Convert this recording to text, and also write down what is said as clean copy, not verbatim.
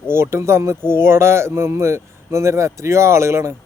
വോട്ടും തന്ന് കൂടെ നിന്നിരുന്ന എത്രയോ ആളുകളാണ്.